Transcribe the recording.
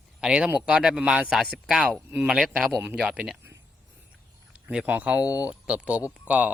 อันนี้ทั้งหมดก็ได้ประมาณ 39 เมล็ดนะครับผมหยอดไปเนี่ย นี่พอเขาเติบโตปุ๊บก็